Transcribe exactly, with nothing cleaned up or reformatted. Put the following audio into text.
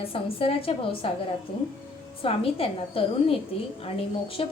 संसाराच्या भवसागरातून स्वामी त्यांना तरून नेतील आणि मोक्ष.